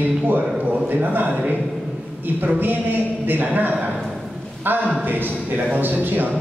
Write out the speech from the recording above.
El cuerpo de la madre y proviene de la nada. Antes de la concepción.